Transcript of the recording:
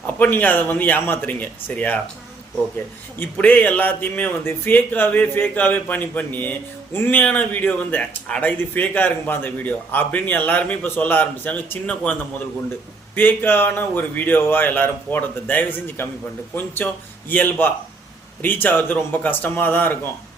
அப்போ நீங்கள் அதை வந்து ஏமாத்துறீங்க, சரியா? ஓகே, இப்படியே எல்லாத்தையுமே வந்து ஃபேக்காகவே பண்ணி பண்ணி உண்மையான வீடியோ வந்து அட இது ஃபேக்காக இருக்கும்பா அந்த வீடியோ அப்படின்னு எல்லாருமே இப்போ சொல்ல ஆரம்பிச்சாங்க. சின்ன குழந்தை முதல் கொண்டு ஃபேக்கான ஒரு வீடியோவாக எல்லாரும் போடுறதை தயவு செஞ்சு கம்மி பண்ணிட்டு கொஞ்சம் இயல்பாக ரீச் ஆகிறது ரொம்ப கஷ்டமாக தான் இருக்கும்.